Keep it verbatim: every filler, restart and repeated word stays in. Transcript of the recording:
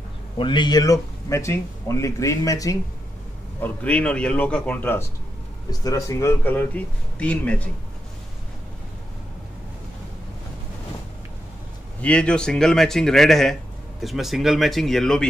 Only yellow matching, only green matching और green और yellow का कॉन्ट्रास्ट। इस तरह सिंगल कलर की तीन मैचिंग। ये जो single matching red है, इसमें single matching yellow भी।